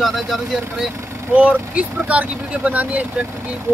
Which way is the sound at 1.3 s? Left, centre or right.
Right.